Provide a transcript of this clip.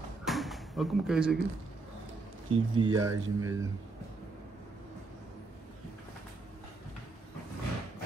Olha como que é isso aqui. Que viagem mesmo.